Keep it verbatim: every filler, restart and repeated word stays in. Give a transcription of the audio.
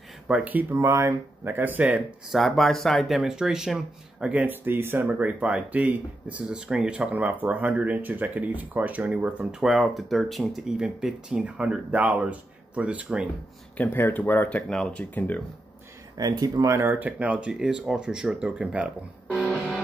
But keep in mind, like I said, side-by-side demonstration against the CinemaGrade five D. This is a screen you're talking about for a hundred inches that could easily cost you anywhere from twelve to thirteen to even fifteen hundred dollars for the screen compared to what our technology can do. And keep in mind, our technology is ultra short throw compatible.